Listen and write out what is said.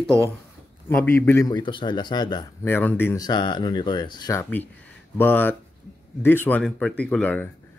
Ito, mabibili mo ito sa Lazada. Meron din sa ano nito eh, sa Shopee. But this one in particular,